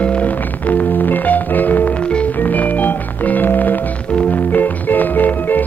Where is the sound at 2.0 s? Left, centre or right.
Left.